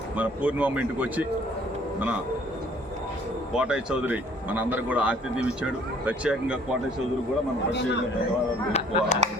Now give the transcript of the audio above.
మన పూర్ణిమమ్మ ఇంటికి వచ్చి మన కోటయ్య చౌదరి మన అందరికి కూడా ఆతిథ్యం ఇచ్చాడు. ప్రత్యేకంగా కోటయ్య చౌదరి కూడా మనం ప్రత్యేకంగా ధన్యవాదాలు తెలుపుకోవాలి.